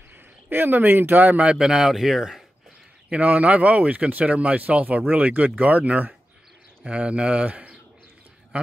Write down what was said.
In the meantime, I've been out here, you know, and I've always considered myself a really good gardener, and I'm